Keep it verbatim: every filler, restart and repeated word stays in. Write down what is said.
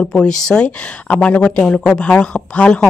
পৰিচয়, আমাৰ লগত তেওঁলোকৰ ভাল ভাল।